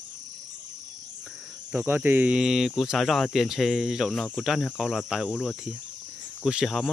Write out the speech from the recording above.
Thaum ko ces kuv xav zoj hais tias ntshe zaum no kuv rab niag qau los tawv ua luaj thiab. Kuv sim ho muab.